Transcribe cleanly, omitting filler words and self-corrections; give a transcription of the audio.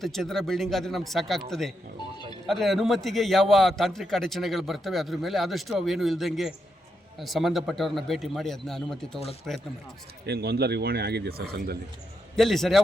ಚದರ ಬಿಲ್ಡಿಂಗ್ ಆದರೆ ನಮ್ಗೆ ಸಾಕಾಗ್ತದೆ. ಆದರೆ ಅನುಮತಿಗೆ ಯಾವ ತಾಂತ್ರಿಕ ಅಡಚಣೆಗಳು ಬರ್ತವೆ, ಅದ್ರ ಮೇಲೆ ಆದಷ್ಟು ಅವೇನು ಇಲ್ದಂಗೆ ಸಂಬಂಧಪಟ್ಟವ್ರನ್ನ ಭೇಟಿ ಮಾಡಿ ಅದನ್ನ ಅನುಮತಿ ತೊಗೊಳಕ್ಕೆ ಪ್ರಯತ್ನ ಮಾಡ್ತೀವಿ ಸರ್. ಏನು ಗೊಂದಲ ನಿವಾರಣೆ ಆಗಿದೆಯಾ ಸರ್ ಸಂಘದಲ್ಲಿ? ಎಲ್ಲಿ ಸರ್? ಯಾವ?